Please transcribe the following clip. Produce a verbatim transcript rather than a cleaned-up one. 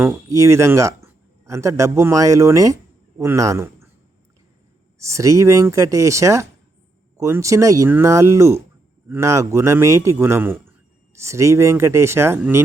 ఈ విధంగా అంత డబ్బు మాయలోనే ఉన్నాను. శ్రీ వెంకటేశ కొంచిన ఇన్నాళ్ళు నా గుణమేటి గుణము. శ్రీ వెంకటేశ.